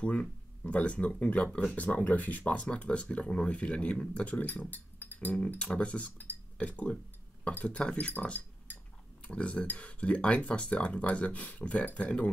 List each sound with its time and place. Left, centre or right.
0.0 s speech: left